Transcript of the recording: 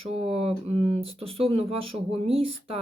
Що стосовно вашого міста.